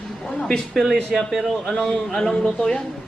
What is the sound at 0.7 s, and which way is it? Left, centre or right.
Speech, centre.